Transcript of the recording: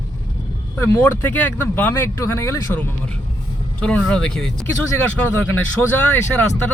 ওই মোড় থেকে একদম বামে একটুখানি গেলেই শোরুম আমার। চলুন ওটাও দেখিয়ে দিচ্ছি, কিছু জিজ্ঞাসা করার দরকার নেই, সোজা এসে রাস্তাটা।